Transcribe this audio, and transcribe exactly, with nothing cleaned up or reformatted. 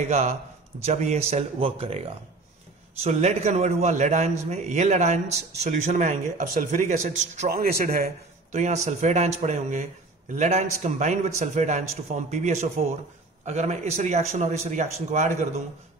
जब ये cell work करेगा। सो लेड कन्वर्ट हुआ लेड आयंस में, ये lead ions solution में आएंगे। अब sulphuric acid strong acid है तो यहाँ सल्फेट आयंस पड़े होंगे। Lead ions combined with sulphate ions to form P B S O four. अगर मैं इस रिएक्शन और इस रिएक्शन को ऐड कर दूं।